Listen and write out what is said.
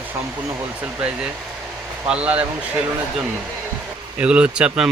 সম্পূর্ণ হোলসেল প্রাইসে পার্লার এবং সেলুনের জন্য। এগুলো হচ্ছে আপনার।